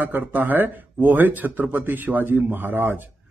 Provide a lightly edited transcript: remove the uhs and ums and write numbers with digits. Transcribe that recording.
करता है, वो है छत्रपति शिवाजी महाराज।